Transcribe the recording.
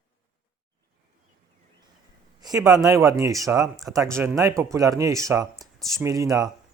Chyba najładniejsza, a także najpopularniejsza trzmielina.